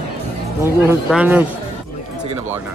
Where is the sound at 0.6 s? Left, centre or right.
Centre.